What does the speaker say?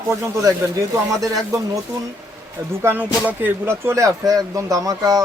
পর্যন্ত দেখবেন, যেহেতু আমাদের একদম নতুন দোকান উপলক্ষে এগুলা চলে আসছে, একদম ধামাকা।